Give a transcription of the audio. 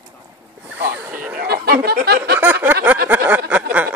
Fucking hell.